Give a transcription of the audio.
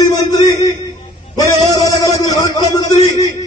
मंत्री, कोई और अलग अलग विभाग का मंत्री।